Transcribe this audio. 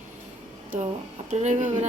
তো আপনারা এইভাবে।